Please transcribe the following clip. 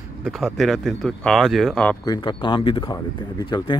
दिखाते रहते हैं, तो आज आपको इनका काम भी दिखा देते हैं। अभी चलते हैं।